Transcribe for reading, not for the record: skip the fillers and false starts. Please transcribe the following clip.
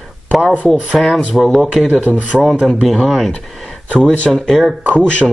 Powerful fans were located in front and behind, to which an air cushion